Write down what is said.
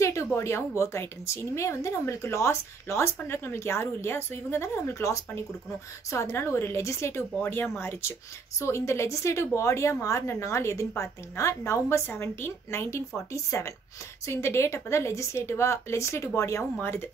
Legislative பாடியாகவும் work ஆகிட்டு இருந்துச்சு. இனிமேல் வந்து நம்மளுக்கு லாஸ் பண்ணுறதுக்கு நம்மளுக்கு யாரும் இல்லையா, ஸோ இவங்க தானே நம்மளுக்கு லாஸ் பண்ணி கொடுக்கணும். ஸோ அதனால ஒரு லெஜிஸ்லேட்டிவ் பாடியாக மாறிச்சு. ஸோ இந்த லெஜிஸ்லேட்டிவ் பாடியாக மாறின நாள் எதுன்னு பார்த்தீங்கன்னா November 17, 1947. So இந்த டேட் அப்போ தான் லெஜிஸ்லேட்டிவ் பாடியாகவும் மாறுது.